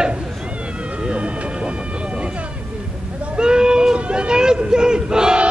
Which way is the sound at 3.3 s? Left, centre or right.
Right.